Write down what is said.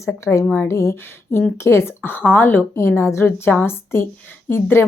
Try ಮಾಡಿ. In case ಹಾಲು ಏನಾದರೂ ಜಾಸ್ತಿ ಇದ್ದರೆ.